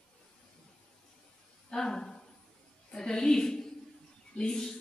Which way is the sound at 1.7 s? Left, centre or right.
Centre.